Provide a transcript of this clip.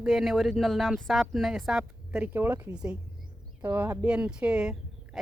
એને ઓરિજિનલ નામ સાપને સાપ તરીકે ઓળખવી છે. તો આ બેન છે.